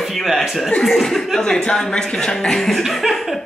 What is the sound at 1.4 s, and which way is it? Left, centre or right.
Speech, centre.